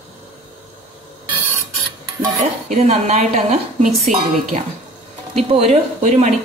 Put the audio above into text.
എന്നിട്ട് ഇത് നന്നായിട്ടങ്ങ് മിക്സ് ചെയ്ത് വെക്കാം. ഇതിപ്പോൾ ഒരു മണിക്കൂർ.